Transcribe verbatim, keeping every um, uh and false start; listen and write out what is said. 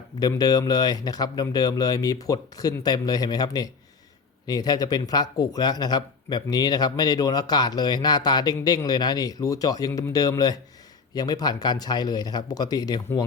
เดิมๆเลยนะครับเดิมๆเลยมีผดขึ้นเต็มเลยเห็นไหมครับนี่ นี่แทบจะเป็นพระกุแล้วนะครับ แบบนี้นะครับไม่ได้โดนอากาศเลยหน้าตาเด้งๆเลยนะนี่รูเจาะยังเดิมๆเลย ยังไม่ผ่านการใช้เลยนะครับ ปกติเนี่ยห่วง